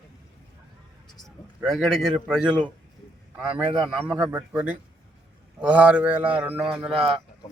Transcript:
వెంకటగిరి ప్రజలు నా మీద నమ్మకం పెట్టుకొని 16,200.